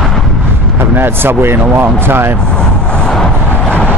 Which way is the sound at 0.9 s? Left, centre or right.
Right.